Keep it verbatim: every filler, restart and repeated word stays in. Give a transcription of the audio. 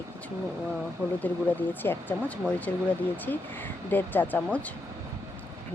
কিছু হলুদের গুঁড়া দিয়েছি এক চামচ, মরিচের গুঁড়া দিয়েছি দেড় চা চামচ।